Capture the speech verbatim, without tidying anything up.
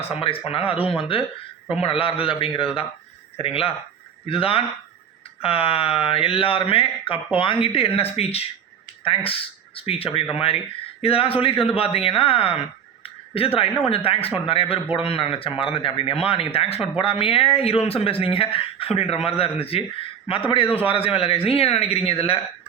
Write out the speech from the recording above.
Summarise பண்ணாங்க. அதுவும் வந்து ரொம்ப நல்லா இருந்தது அப்படிங்கிறது தான். சரிங்களா? இதுதான் ஆஹ், எல்லாருமே கப்பை வாங்கிட்டு என்ன speech, thanks speech அப்படின்ற மாதிரி இதெல்லாம் சொல்லிட்டு வந்து பார்த்தீங்கன்னா, விசித்ரா இன்னும் கொஞ்சம் thanks note நிறைய பேர் போடணும்னு நான் நினச்சேன், மறந்துட்டேன் அப்படின்னு. அம்மா, நீங்கள் thanks note போடாமையே இருபது நிமிஷம் பேசுனீங்க அப்படின்ற மாதிரி தான் இருந்துச்சு. மற்றபடி எதுவும் சுவாரஸ்யம் இல்லை கைஸ். நீங்கள் என்ன நினைக்கிறீங்க இதில்?